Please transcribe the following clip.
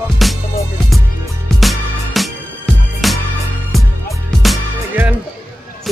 Again.